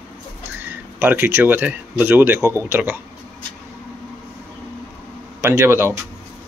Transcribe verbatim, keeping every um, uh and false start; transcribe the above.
पर खींचे हुए थे। वजूद देखो कबूतर का, पंजे बताओ।